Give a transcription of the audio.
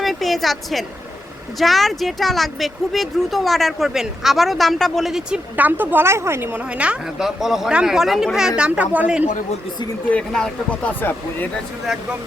পেয়ে যাচ্ছেন। যার যেটা লাগবে খুবই দ্রুত অর্ডার করবেন। আবারও দামটা বলে দিচ্ছি, দাম তো বলাই হয়নি মনে হয় না? হ্যাঁ, দাম বলা হয় না। দাম বলেননি ভাইয়া, দামটা বলেন। পরে বলতেছি, কিন্তু এখানে আরেকটা কথা আছে আপু, এটা ছিল একদম।